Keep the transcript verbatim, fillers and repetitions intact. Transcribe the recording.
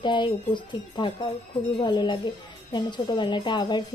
উপস্থিত থাকার খুবই ভালো লাগে, যেন ছোটোবেলাটা আবার।